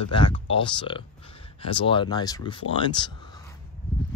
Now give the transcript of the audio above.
The back also has a lot of nice roof lines.